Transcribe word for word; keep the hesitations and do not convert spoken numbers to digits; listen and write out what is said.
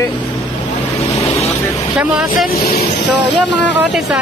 Siya mo Asen. So, yan mga cottage.